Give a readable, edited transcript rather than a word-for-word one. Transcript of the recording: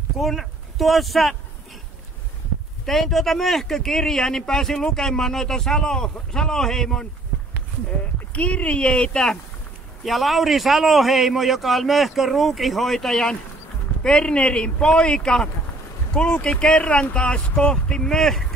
Kun tuossa tein tuota Möhkökirjaa, niin pääsin lukemaan noita Saloheimon kirjeitä. Ja Lauri Saloheimo, joka on Möhkön ruukihoitajan Bernerin poika, kulki kerran taas kohti Möhköä.